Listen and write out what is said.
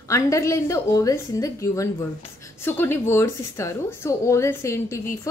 Underline the vowels in the given words. So కొన్ని words ఇస్తారు. So vowels ఏంటివి?